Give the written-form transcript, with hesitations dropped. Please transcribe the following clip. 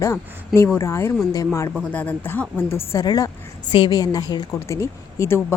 ನೀವು ರಾಯರ ಮುಂದೆ ಮಾಡಬಹುದಾದಂತಹ ಒಂದು ಸರಳ ಸೇವೆಯನ್ನು ಹೇಳ್ಕೊಡ್ತೀನಿ. ಇದು.